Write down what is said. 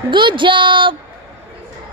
Good job.